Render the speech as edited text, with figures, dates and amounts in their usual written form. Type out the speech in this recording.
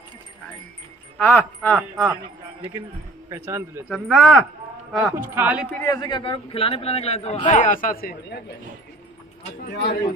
आ आ आ। लेकिन पहचान तो लेते। चंदा। कुछ खा ली पी ली, ऐसे क्या करो, खिलाने पिलाने के लिए तो आई आशा से।